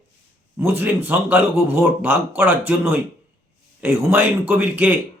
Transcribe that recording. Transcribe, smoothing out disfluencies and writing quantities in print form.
মুসলিম সংখ্যালঘু ভোট ভাগ করার জন্যই এই হুমায়ুন কবিরকে।